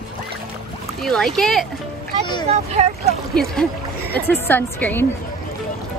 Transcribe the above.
Do you like it? I smell purple. It's his sunscreen.